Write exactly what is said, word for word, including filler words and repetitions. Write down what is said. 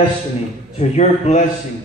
Destiny, to your blessing.